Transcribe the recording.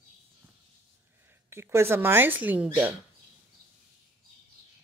Que coisa mais linda.